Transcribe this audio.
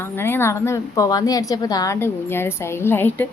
അങ്ങനെ നടന്ന് പോവാന്ന് വിചാരിച്ചപ്പോൾ ദാണ്ട് ഊഞ്ഞാൽ സൈഡിലായിട്ട്.